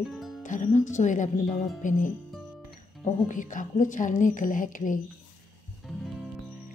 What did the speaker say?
තරමක් සුවය ලැබුණු බවක් පෙනේ. ඔහුගේ කකුල චලනය කළ හැකි වෙයි.